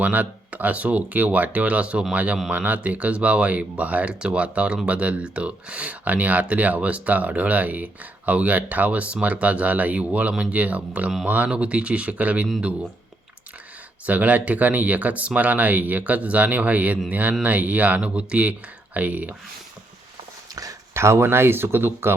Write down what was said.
वनात असो की वाटेवर असो, माझ्या मनात एकच भाव आहे. बाहेरचं वातावरण बदलतं आणि आतली अवस्था अढळ आहे. अवघ्या ठाव स्मरता झाला. ही ओळ म्हणजे ब्रह्मानुभूतीची शिखरबिंदू. सगळ्या ठिकाणी एकच स्मरण आहे, एकच जाणीव आहे. हे ज्ञान नाही, ही अनुभूती आहे. ठाव नाही सुखदुःख.